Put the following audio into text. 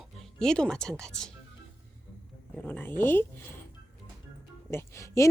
얘도 마찬가지. 요런 아이. 네, 얘는.